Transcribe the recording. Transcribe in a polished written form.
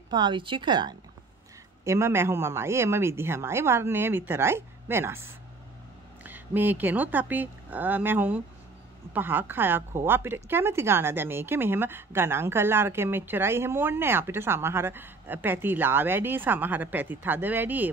පාවිච්චි කරන්නේ. එම මැහුමමයි එම විදිහමයි, වර්ණය විතරයි වෙනස්. මේකෙනුත් අපි මැහුම් පහක් හයක් හෝ අපිට කැමති ගාන. දැන් මේකේ මෙහෙම ගණන් කරලා අරකින් මෙච්චරයි එහෙම ඕනේ නෑ. අපිට සමහර පැති ලා වැඩි, සමහර පැති තද වැඩි.